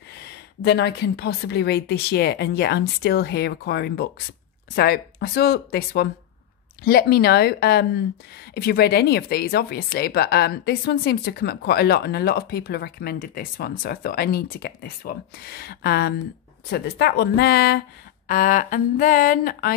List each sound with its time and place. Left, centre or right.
0.6 s speech: left